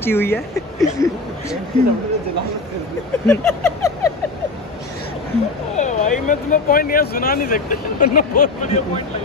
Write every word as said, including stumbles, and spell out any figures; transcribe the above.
हुई है। भाई मैं तुम्हें पॉइंट यहाँ सुना नहीं सकता, वरना बहुत बढ़िया पॉइंट लगा।